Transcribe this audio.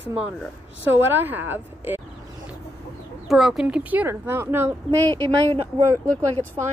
The monitor. So what I have is broken computer. Now, it may not look like it's fine.